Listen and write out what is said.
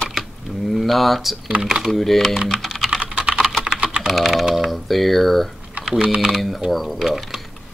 Not including their queen or rook.